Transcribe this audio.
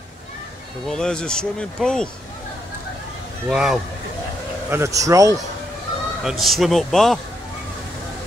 Well, there's a swimming pool. Wow. And a troll. And swim up bar.